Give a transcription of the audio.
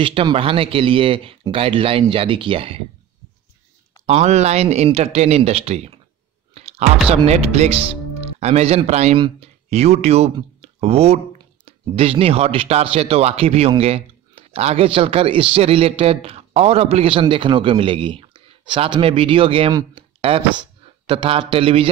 System बढ़ाने के लिए गाइडलाइन जारी किया है। Online entertain industry, आप सब Netflix, Amazon Prime, YouTube, Voot, Disney Hotstar से तो वाकिफ ही होंगे। आगे चलकर इससे रिलेटेड और एप्लीकेशन देखने को मिलेगी। साथ में video game, apps तथा टेलीविज़न।